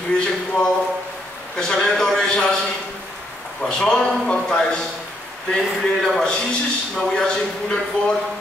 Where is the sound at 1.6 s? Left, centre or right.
Centre.